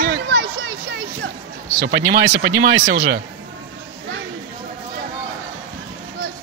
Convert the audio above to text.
Еще, еще, еще. Все, поднимайся, поднимайся уже.